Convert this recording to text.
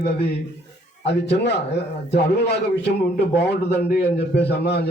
అది చిన్న అడుగులాగా విషయం ఉంటే బాగుంటుందండి అని చెప్పేసి అన్న.